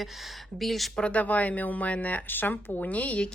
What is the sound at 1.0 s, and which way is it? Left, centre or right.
Speech, left.